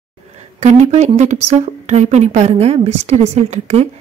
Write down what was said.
கண்டிப்பாக இந்த டிப்ஸை ட்ரை பண்ணி பாருங்கள், பெஸ்ட் ரிசல்ட் இருக்குது.